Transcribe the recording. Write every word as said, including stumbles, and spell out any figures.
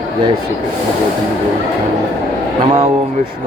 Jai Srikrishna Chaitanya Prabhu నమా Om Vishnu.